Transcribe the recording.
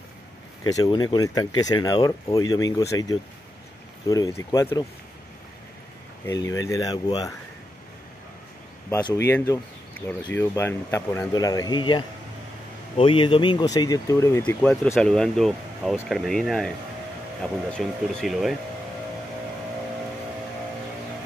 Que se une con el tanque Serenador, hoy domingo 6 de octubre 24. El nivel del agua va subiendo, los residuos van taponando la rejilla. Hoy es domingo 6 de octubre 24, saludando a Oscar Medina de la Fundación Tour Siloé.